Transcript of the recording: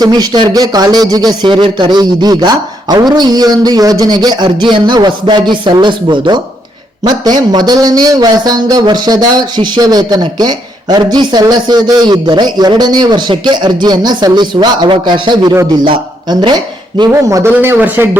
ಸೆಮಿಸ್ಟರ್ಗೆ ಕಾಲೇಜಿಗೆ ಸೇರಿರ್ತಾರೆ ಇದೀಗ, ಅವರು ಈ ಒಂದು ಯೋಜನೆಗೆ ಅರ್ಜಿಯನ್ನ ಹೊಸದಾಗಿ ಸಲ್ಲಿಸಬಹುದು. ಮತ್ತೆ ಮೊದಲನೇ ವ್ಯಾಸಂಗ ವರ್ಷದ ಶಿಷ್ಯ ವೇತನಕ್ಕೆ ಅರ್ಜಿ ಸಲ್ಲಿಸದೇ ಇದ್ದರೆ ಎರಡನೇ ವರ್ಷಕ್ಕೆ ಅರ್ಜಿಯನ್ನ ಸಲ್ಲಿಸುವ ಅವಕಾಶವಿರೋದಿಲ್ಲ. ಅಂದ್ರೆ ನೀವು ಮೊದಲನೇ ವರ್ಷ.